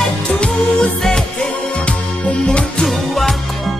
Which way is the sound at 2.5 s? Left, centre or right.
Centre.